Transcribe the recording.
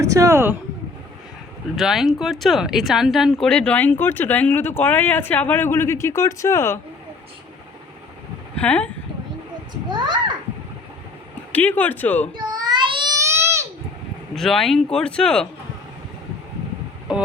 করছো? ড্রয়িং করছো? এই চান টান করে ড্রয়িং করছো? ড্রয়িংগুলো তো করাই আছে, আবার ওগুলোকে কি করছো? হ্যাঁ, কি করছো? ড্রয়িং করছো? ও।